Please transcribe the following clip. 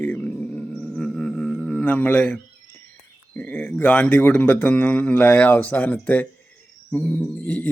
നമ്മളെ ഗാന്ധി കുടുംബത്തിൽ നിന്നുണ്ടായ അവസാനത്തെ.